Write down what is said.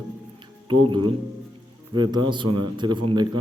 doldurun ve daha sonra telefonun ekran